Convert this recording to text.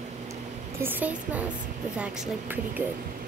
This face mask is actually pretty good.